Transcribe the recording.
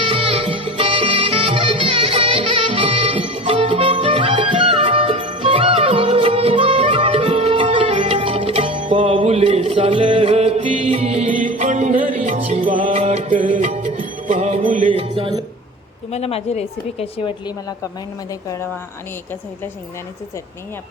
पाऊले चालती पंढरीची वाट, पाऊले चाल. तुम्हाला माझी रेसिपी कशी वाटली मला कमेंटमध्ये कळवा आणि एका साईडला शेंगदाण्याची चटणीही.